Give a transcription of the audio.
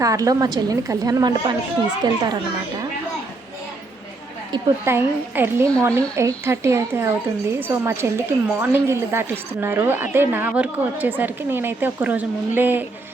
కార్లో మా చెల్లిని కళ్యాణ మండపానికి తీసుకెళ్తారనమాట. ఇప్పుడు time early morning 8:30 అయితే అవుతుంది. సో మా చెల్లికి మార్నింగ్ ఇల్లు దాటిస్తున్నారు. అదే నా వరకు వచ్చేసరికి నేనైతే ఒకరోజు ముందే.